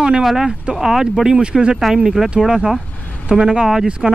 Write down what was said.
होने वाला है। तो आज बड़ी मुश्किल से टाइम निकला थोड़ा सा, तो मैंने कहा आज इसका।